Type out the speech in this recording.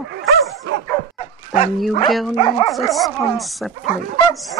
The new girl needs a sponsor, please.